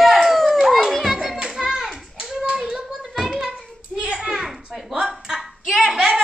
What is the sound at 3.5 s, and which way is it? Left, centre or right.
Hands, centre.